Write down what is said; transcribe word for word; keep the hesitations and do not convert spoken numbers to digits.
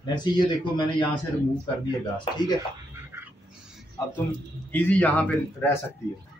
Nancy, ये देखो, मैंने यहाँ से रिमूव कर दिया घास, ठीक है। अब तुम इजी यहाँ पे रह सकती हो।